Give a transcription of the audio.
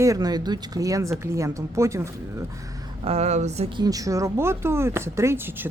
Йдуть клієнт за клієнтом. Потім закінчую роботу, це 3 чи